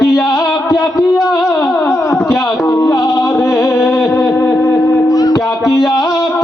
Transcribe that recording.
KIA, क्या KIA, क्या KIA रे, क्या किया?